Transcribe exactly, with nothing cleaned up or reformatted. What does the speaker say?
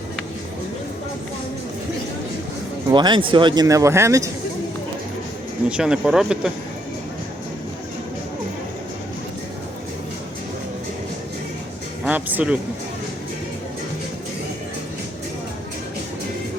Вогень сьогодні не вогенить. Нічого не поробите. Абсолютно.